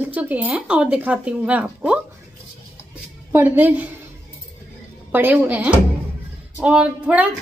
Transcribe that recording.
चुके हैं और दिखाती हूँ मैं आपको। पर्दे पड़े हुए हैं और थोड़ा।